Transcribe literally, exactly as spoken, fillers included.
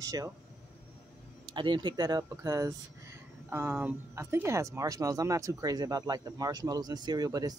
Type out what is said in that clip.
Shelf. I didn't pick that up because um, I think it has marshmallows. I'm not too crazy about like the marshmallows in cereal, but it's